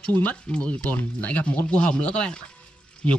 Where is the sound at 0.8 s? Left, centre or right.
Left.